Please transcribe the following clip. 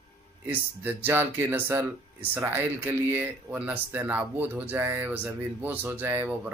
इस दज्जाल की नस्ल इसराइल के लिए वो नस्ल नाबूद हो जाए, वो ज़मीन बोस हो जाए, वो।